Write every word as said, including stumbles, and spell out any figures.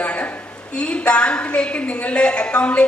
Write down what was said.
ഈ ബാങ്കിലേക്ക് നിങ്ങളുടെ അക്കൗണ്ടിലേക്ക്.